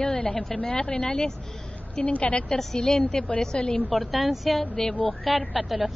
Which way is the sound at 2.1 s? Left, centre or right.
Left.